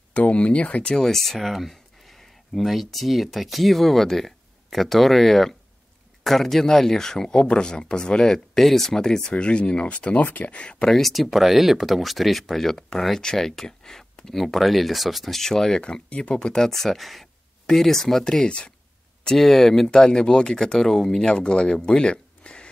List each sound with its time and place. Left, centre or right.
0.1 s speech: left
0.8 s speech: centre
1.1 s speech: centre
8.5 s speech: centre
9.3 s speech: left
10.2 s speech: left
10.5 s speech: left
10.9 s speech: centre
15.8 s speech: left
16.3 s speech: centre
19.9 s speech: centre
21.8 s a sound: left